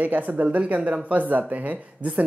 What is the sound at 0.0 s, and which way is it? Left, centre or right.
Speech, right.